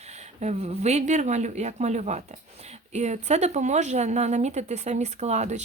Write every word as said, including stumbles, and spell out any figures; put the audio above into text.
Вибір, як малювати. І це допоможе намітити самі складочки.